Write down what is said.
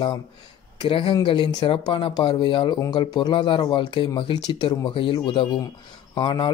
கிரகங்களின் சிறப்பான பார்வையால் உங்கள் பொருளாதார வாழ்க்கை மகிழ்ச்சி தரும் வகையில் உதவும். ஆனால்.